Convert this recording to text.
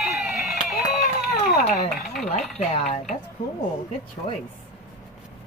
Yeah, I like that. That's cool. Good choice.